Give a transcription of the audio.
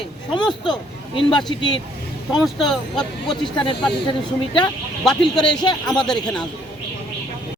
সমস্ত ইউনিভার্সিটির সমস্ত প্রতিষ্ঠানের প্রাতিষ্ঠানিক সমিতিটা বাতিল করে এসে আমাদের এখানে আসবে।